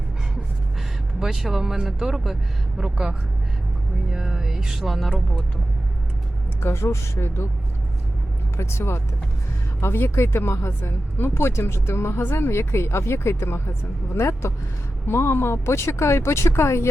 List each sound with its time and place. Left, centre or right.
1.2 s speech: centre
4.1 s music: centre
6.6 s speech: left
8.5 s speech: left